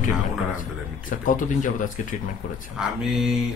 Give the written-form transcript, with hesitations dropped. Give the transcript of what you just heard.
Treatment ওনার আন্ডারে আমি। Sir, কতদিন যাবত আজকে ট্রিটমেন্ট করেছেন? আমি